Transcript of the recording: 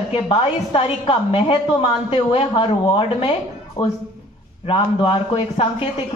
के 22 तारीख का महत्व मानते हुए हर वार्ड में उस रामद्वार को एक सांकेतिक